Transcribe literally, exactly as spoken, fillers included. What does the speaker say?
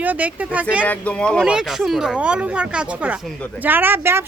দেখতে থাকেন, একদম all over কাজ করা, অনেক সুন্দর, অল ওভার একদম দেখেন, কত কাজ করা। সুন্দর দেখেন। যারা ব্যবসা।